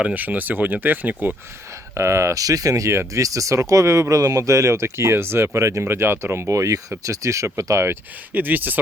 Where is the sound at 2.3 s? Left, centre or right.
Right.